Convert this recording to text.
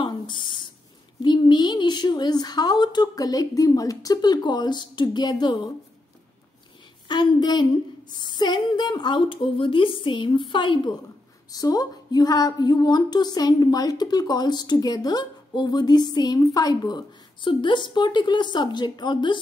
Trunks. The main issue is how to collect the multiple calls together and then send them out over the same fiber. So you want to send multiple calls together over the same fiber. So this particular subject or this